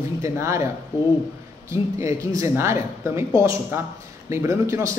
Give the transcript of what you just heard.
vintenária ou quinzenária, também posso, tá? Lembrando que nós